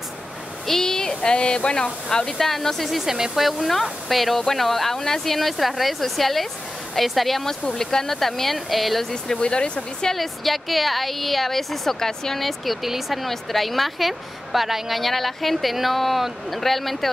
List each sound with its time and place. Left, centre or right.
0.7 s a sound: centre; by 1.9 s left
2.0 s speech: left
2.3 s speech: centre
3.0 s speech: centre
3.3 s a woman's voice: centre
4.9 s a woman's voice: centre
7.8 s a woman's voice: centre
9.4 s speech: left
10.1 s a woman's voice: centre
12.1 s speech: centre
12.4 s a woman's voice: centre
13.3 s a woman's voice: centre